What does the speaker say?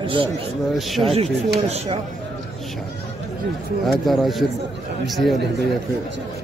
لا الشعر كاين الشعر. هذا راجل مزيان هنايا في.